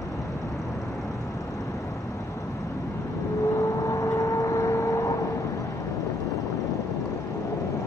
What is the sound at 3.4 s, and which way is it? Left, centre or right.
Vehicle, left.